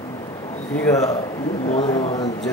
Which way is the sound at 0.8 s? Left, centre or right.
Centre.